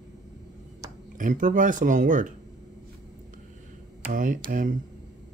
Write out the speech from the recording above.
Improvise a long word. I M.